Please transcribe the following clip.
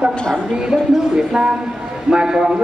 Trong phạm vi đất nước Việt Nam mà còn.